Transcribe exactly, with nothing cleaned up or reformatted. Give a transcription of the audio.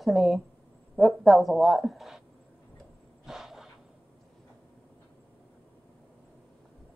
To me. Whoop, that was a lot.